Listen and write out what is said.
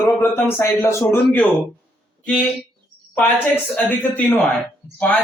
सर्वप्रथम साईडला सोडून घेऊ की 5x अधिक 3y, 5.